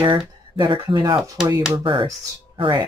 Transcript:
That are coming out for you reversed. All right.